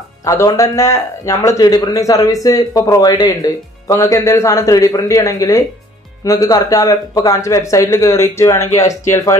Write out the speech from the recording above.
അതുകൊണ്ട് തന്നെ നമ്മൾ 3D printing service ഇപ്പോൾ പ്രൊവൈഡ് ചെയ്യുന്നുണ്ട്. ഇപ്പോൾ നിങ്ങൾക്ക് എന്തെങ്കിലും സാധനം 3D print ചെയ്യണമെങ്കിൽ നിങ്ങൾക്ക് കറക്റ്റ് ആ ഇപ്പോൾ കാണിച്ച വെബ്സൈറ്റിൽ കയറിയിട്ട് വേണമെങ്കിൽ STL file.